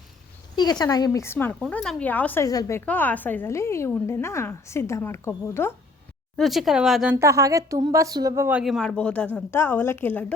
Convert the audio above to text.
ಈಗ ಚೆನ್ನಾಗಿ ಮಿಕ್ಸ್ ಮಾಡಿಕೊಂಡು ನಮಗೆ ಯಾವ ಸೈಜಲ್ಲಿ ಬೇಕೋ ಆ ಸೈಜಲ್ಲಿ ಈ ಉಂಡೆನ ಸಿದ್ಧ ಮಾಡ್ಕೋಬೋದು. ರುಚಿಕರವಾದಂಥ ಹಾಗೆ ತುಂಬ ಸುಲಭವಾಗಿ ಮಾಡಬಹುದಾದಂಥ ಅವಲಕ್ಕಿ ಲಡ್ಡು.